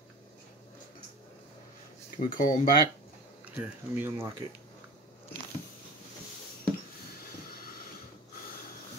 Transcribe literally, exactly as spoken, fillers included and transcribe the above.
Can we call him back? Here, let me unlock it.